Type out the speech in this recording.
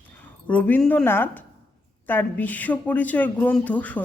রবীন্দ্রনাথ তার বিশ্ব পরিচয় গ্রন্থ।